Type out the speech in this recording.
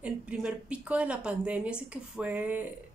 El primer pico de la pandemia, ese que fue